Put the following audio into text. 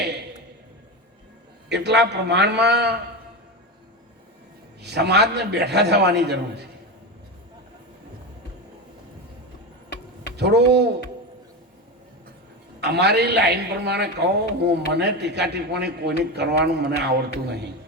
એટલા પ્રમાણમાં સમાજને બેઠા થવાની જરૂર છે. થોડું અમારી લાઈન પ્રમાણે કહું, હું મને ટીકા ટિપ્પણી કોઈની કરવાનું મને આવડતું નહીં.